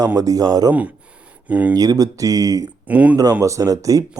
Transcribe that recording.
அதிகாரம் 23ஆம் வசனத்தை.